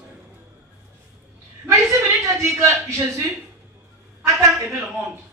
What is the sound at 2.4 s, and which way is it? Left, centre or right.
Speech, right.